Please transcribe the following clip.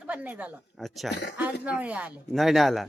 पण नाही झालं. आज नळी आले. नाही नाही आला.